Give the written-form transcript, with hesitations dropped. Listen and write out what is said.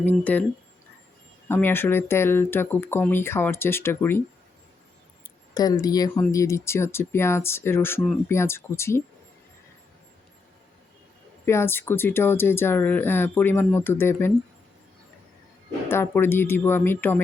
তেল। আমি আসলে তেলটা খুব কমই খাওয়ার চেষ্টা করি। তেল দিয়ে এখন দিয়ে দিচ্ছি হচ্ছে পেঁয়াজ, রসুন, পেঁয়াজ কুচি। পেঁয়াজ কুচিটাও যে যার পরিমাণ মতো দেবেন। তারপরে দিয়ে দিব আমি টমেটো।